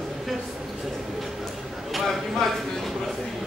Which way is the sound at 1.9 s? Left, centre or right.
Centre.